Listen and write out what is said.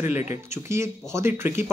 Related, चूंकि एक बहुत ही ट्रिकी।